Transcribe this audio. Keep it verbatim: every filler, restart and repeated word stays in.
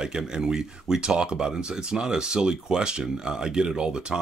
And, and we, we talk about it. It's, it's not a silly question. Uh, I get it all the time.